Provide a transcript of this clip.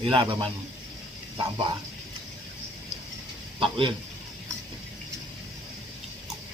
นี่ราดประมาณ3 ฝา ตัดเลี่ยน